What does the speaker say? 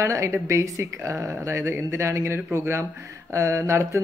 അതിന്റെ ബേസിക്, അതായത് എന്തിനാണ് ഇങ്ങനെ ഒരു പ്രോഗ്രാം നടത്തുന്നത്.